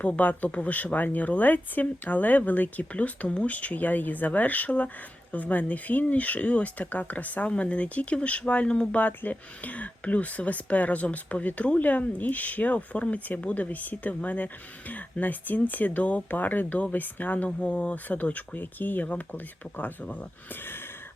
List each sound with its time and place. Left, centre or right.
0.0 s speech: left